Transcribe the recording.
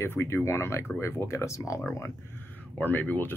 If we do want a microwave, we'll get a smaller one. Or maybe we'll just